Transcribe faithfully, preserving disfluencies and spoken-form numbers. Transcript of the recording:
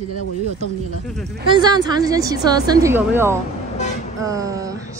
觉得我又有动力了。但是这样长时间骑车，身体有没有呃？